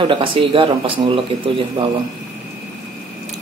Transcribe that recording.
Udah kasih garam pas ngulek itu aja bawang.